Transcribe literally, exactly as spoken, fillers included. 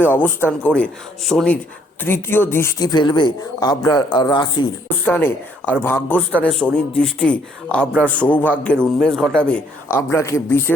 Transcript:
অবস্থান করে শনির তৃতীয় দৃষ্টি ফেলবে আপনার রাশির স্থানে, আর ভাগ্যস্থানে শনির দৃষ্টি আপনার সৌভাগ্যের উন্মেষ ঘটাবে, আপনাকে বিশেষ।